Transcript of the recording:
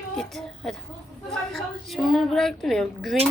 Git hadi. Şimdi bunu bıraktım ya. Güven.